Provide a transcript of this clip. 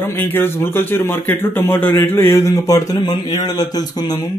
ఇంక ఈరోజు ములకలచెరువు మార్కెట్లో టమాటో రేట్లు ఏ విధంగా పడుతున్నాయి మనం ఏ వేళలా తెలుసుకుందాము.